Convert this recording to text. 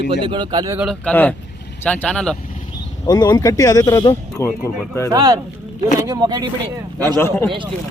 ಕೊಲ್ಲಿಗಳು, ಕಾಲುವೆಗಳು, ಕಾಲುವೆ ಚಾನಲ್. ಒಂದು ಕಟ್ಟಿ ಅದೇ ತರದ್ದು ಹೊತ್ಕೊಂಡು ಬರ್ತಾ ಇದೆ. ಹಂಗೆ ಮೊಕ ಹಿಡಿಬಿಡಿ. ಯಾರ್ದು?